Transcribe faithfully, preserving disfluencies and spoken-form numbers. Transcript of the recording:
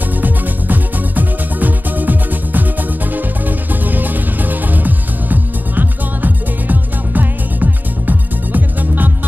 I'm gonna tell you, babe. Look into my